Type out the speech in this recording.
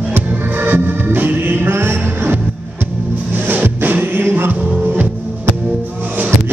It ain't right, it ain't wrong.